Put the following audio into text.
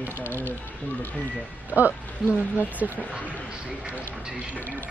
Oh, no, that's different.